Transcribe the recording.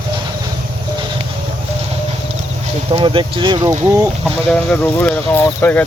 তোমরা দেখছো যে রঘু, আমাদের এখানকার রঘুর এরকম অবস্থা হয়ে গেছে।